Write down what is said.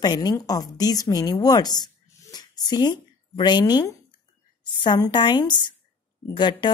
Spelling of these many words. See, raining, sometimes, gutter.